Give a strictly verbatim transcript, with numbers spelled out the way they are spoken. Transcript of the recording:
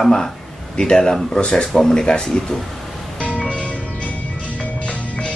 Di dalam proses komunikasi itu.